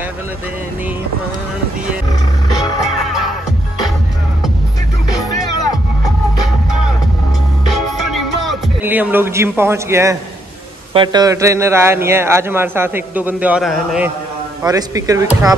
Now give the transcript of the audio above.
Finally हम लोग gym पहुंच गए हैं, बट ट्रेनर आया नहीं है। आज हमारे साथ एक दो बंदे और आए नए, और स्पीकर भी खराब।